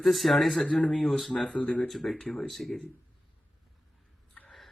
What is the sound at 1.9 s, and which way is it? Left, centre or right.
Speech, centre.